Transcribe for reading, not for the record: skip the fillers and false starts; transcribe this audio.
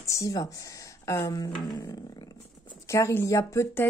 Car il y a peut-être